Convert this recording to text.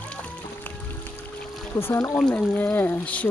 부산 오면 예,